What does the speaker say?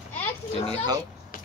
Do you need help?